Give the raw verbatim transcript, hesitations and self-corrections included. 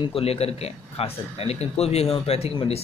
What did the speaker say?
को लेकर के खा सकते हैं। लेकिन कोई भी होम्योपैथिक मेडिसिन।